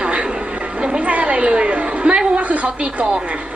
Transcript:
ยังไม่ให้อะไรเลยเหรอ ไม่เพราะว่าคือเขาตีกลองไง